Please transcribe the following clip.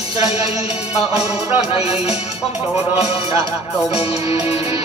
ស្រីបើអូនប្រណីបងចូលដល់ដាក់ទុំ។